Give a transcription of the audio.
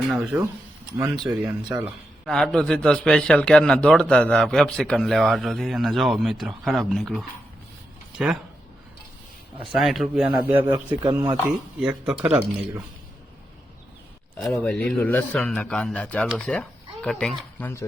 બનાવશું મંચુરિયન. ચાલો, આટલુથી તો સ્પેશિયલ ક્યારના દોડતા હતા પેપ્સિકન લેવા આટલુથી, અને જો મિત્રો, ખરાબ નીકળ્યું છે. આ 60 રૂપિયાના બે પેપ્સિકનમાંથી એક તો ખરાબ નીકળ્યું. હાલો ભાઈ, લીલું લસણ ને કાંદા ચાલુ છે કટિંગ મંચુરિયન.